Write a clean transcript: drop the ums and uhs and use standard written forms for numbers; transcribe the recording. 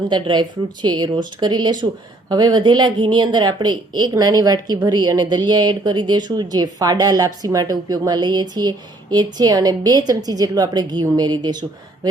Dry fruit છે એ roast કરી લેશું. હવે વધેલા ઘીની અંદર આપણે એક નાની વાટકી ભરી અને દલિયા એડ કરી દઈશું, જે ફાડા લાપસી માટે ઉપયોગમાં લઈએ છીએ એ જ છે, અને 2 ચમચી જેટલું આપણે ઘી ઉમેરી દઈશું. હવે.